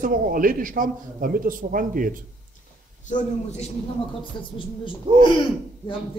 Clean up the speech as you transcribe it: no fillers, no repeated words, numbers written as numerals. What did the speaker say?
Woche erledigt haben, damit es vorangeht. So, nun muss ich mich noch mal kurz dazwischen mischen. Wir haben